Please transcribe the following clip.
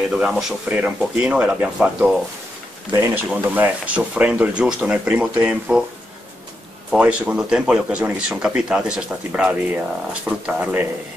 Dovevamo soffrire un pochino e l'abbiamo fatto bene, secondo me, soffrendo il giusto nel primo tempo. Poi il secondo tempo le occasioni che ci sono capitate siamo stati bravi a sfruttarle.